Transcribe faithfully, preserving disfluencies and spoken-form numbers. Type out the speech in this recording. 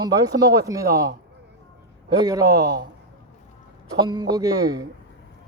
말씀하고 있습니다. 회개하라. 천국이.